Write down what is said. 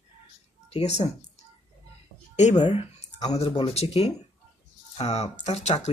ঠিক আছে? এইবার আমাদের বলেছে কি, তার চাকরি।